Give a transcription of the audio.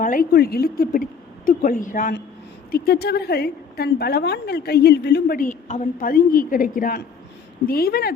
வலைக்குள் இழுத்து பிடித்து கொள்கிறான். திக்கற்றவர்கள் தன் பலவான்கள் கையில் விழும்படி அவன் பதுங்கி கிடக்கிறான். தேவன்.